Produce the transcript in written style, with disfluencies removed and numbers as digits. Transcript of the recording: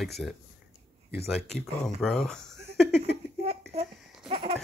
Likes it. He's like, keep going, bro.